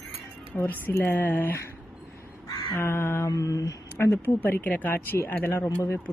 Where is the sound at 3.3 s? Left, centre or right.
Left.